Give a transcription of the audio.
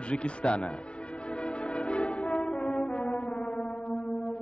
Таджикистана.